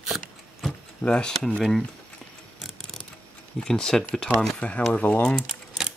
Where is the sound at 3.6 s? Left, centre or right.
Centre.